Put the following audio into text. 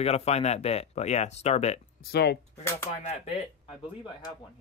We gotta find that bit. But yeah, star bit. So we gotta find that bit. I believe I have one here.